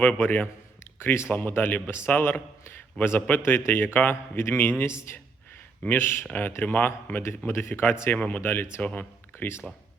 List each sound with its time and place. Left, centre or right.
0.0 s a man's voice: left
8.1 s a man's voice: left